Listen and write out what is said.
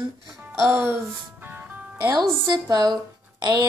Of El Zippo and.